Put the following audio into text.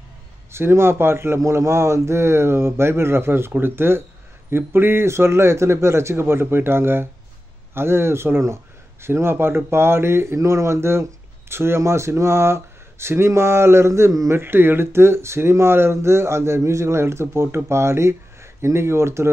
Cinema பாட்டில் மூலமாக வந்து Bible reference கொடுத்து இப்படி சொல்ல எத்தனை பேர் ரசிக்கப்பட்டு போயிட்டாங்க, அது சொல்லணும். சினிமா பாட்டு பாடி இன்னொன்று வந்து சுயமாக சினிமாலேருந்து மெட்டு எடுத்து சினிமாலேருந்து அந்த மியூசிக்லாம் எடுத்து போட்டு பாடி இன்றைக்கி ஒருத்தர்.